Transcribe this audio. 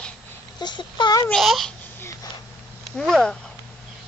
The safari. Whoa.